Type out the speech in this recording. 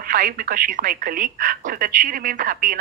5 because she's my colleague, so that she remains happy.